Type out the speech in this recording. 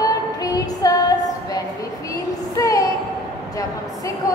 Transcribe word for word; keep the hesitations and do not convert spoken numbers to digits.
Treats us when we feel sick. जब हम सिक।